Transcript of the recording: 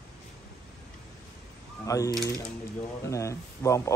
ហើយ ចាំមកយក ណាបងប្អូន។